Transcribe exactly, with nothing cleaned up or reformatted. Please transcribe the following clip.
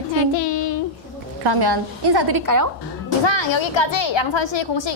화이팅! 그러면 인사드릴까요? 이상 여기까지 양산시 공식.